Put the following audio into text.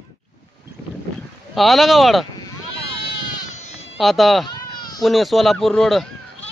आला का वाडा? आता पुणे सोलापूर रोड.